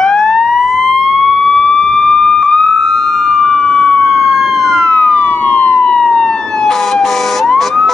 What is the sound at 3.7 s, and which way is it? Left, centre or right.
Emergency vehicle, centre.